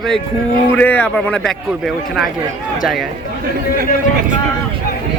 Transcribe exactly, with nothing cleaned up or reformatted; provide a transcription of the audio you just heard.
ঘুরে আবার মানে ব্যাক করবে ওইখানে আগে জায়গায়।